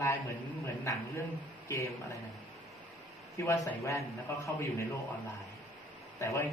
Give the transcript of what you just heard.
น์เหมือนหนังเรื่องเกมอะไรนะ ที่ว่าใส่แว่นแล้วก็เข้าไปอยู่ในโลกออนไลน์ แต่ว่า